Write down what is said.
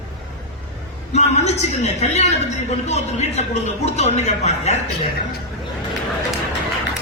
நான் மன்னிச்சுக்கங்க, கல்யாண பத்திரிகை கொண்டு போய் ஒருத்தர் வீட்டுல கொடுங்க, கொடுத்த உடனே கேட்பாங்க, யார் கல்யாணம்?